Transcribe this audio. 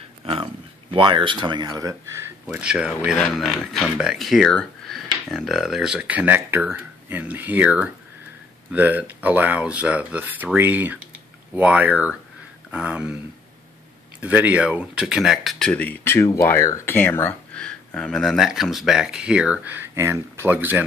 wires coming out of it, which we then come back here, and there's a connector in here that allows the 3-wire video to connect to the 2-wire camera, and then that comes back here and plugs in.